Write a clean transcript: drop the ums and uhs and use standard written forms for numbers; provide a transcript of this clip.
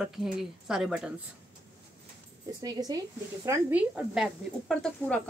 रखे हैं ये सारे बटन्स इस तरीके से। देखिए फ्रंट भी और बैक भी, ऊपर तक पूरा।